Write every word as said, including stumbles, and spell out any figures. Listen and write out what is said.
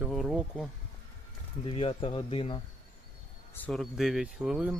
Року, дев'ята година сорок дев'ять хвилин.